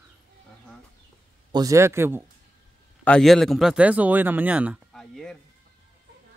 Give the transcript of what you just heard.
Ajá. O sea que ayer le compraste eso o hoy en la mañana. Ayer.